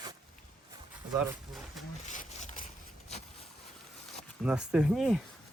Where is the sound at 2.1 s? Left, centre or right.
Left.